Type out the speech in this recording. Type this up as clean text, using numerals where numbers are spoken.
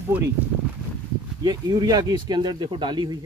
बोरी ये यूरिया की इसके अंदर देखो डाली हुई है।